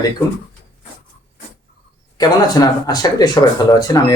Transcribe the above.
আলাইকুম। কেমন আছেন? আশা করি সবাই ভালো আছেন। আমি